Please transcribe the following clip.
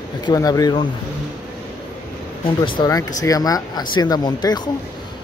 Aquí van a abrir un restaurante que se llama Hacienda Montejo.